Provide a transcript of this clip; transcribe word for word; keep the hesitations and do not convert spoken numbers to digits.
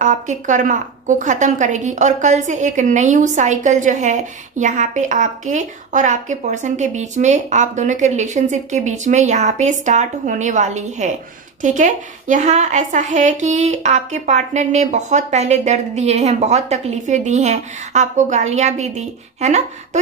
आपके कर्मा को खत्म करेगी और कल से एक नई साइकिल जो है यहाँ पे आपके और आपके पर्सन के बीच में, आप दोनों के रिलेशनशिप के बीच में यहाँ पे स्टार्ट होने वाली है। ठीक है, यहाँ ऐसा है कि आपके पार्टनर ने बहुत पहले दर्द दिए हैं, बहुत तकलीफें दी हैं, आपको गालियां भी दी है ना, तो।